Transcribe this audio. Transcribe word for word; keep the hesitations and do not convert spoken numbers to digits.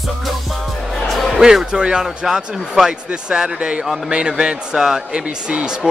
We're here with Tureano Johnson, who fights this Saturday on the main events, uh, N B C Sports.